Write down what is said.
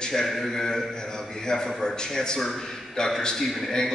Chattanooga, and on behalf of our Chancellor, Dr. Stephen Engel.